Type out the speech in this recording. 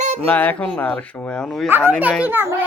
না, এখন না, আরেক সময়। এখন ওই আনি নাই।